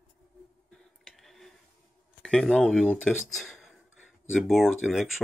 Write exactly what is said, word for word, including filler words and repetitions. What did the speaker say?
Okay, now we will test the board in action.